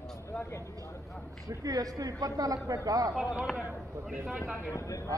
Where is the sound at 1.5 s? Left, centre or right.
Right.